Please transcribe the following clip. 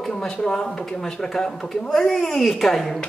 Pouquinho mais pra lá, um pouquinho mais pra cá, um pouquinho mais... Ih, caiu.